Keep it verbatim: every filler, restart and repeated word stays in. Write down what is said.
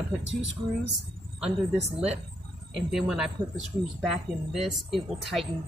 Put two screws under this lip, and then when I put the screws back in this, it will tighten.